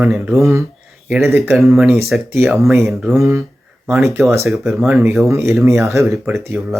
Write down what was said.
என்றும், இடது கண்மணி சக்தி அம்மை என்றும் மாணிக்கவாசக பெருமான் மிகவும் எளிமையாக வெளிப்படுத்தியுள்ளார்.